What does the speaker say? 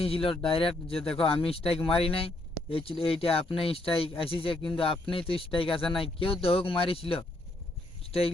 দিয়েছিল ডাইরেক্ট যে দেখো আমি স্ট্রাইক মারি নাই, এইটা আপনি স্ট্রাইক আসিছে, কিন্তু আপনি তো স্ট্রাইক আসে নাই, কেউ তো হোক মারিছিল স্ট্রাইক।